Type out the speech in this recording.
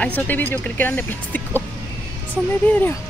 Ay, son de vidrio, creí que eran de plástico. Son de vidrio.